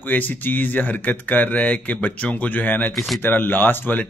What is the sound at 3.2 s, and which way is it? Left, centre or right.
Speech, left.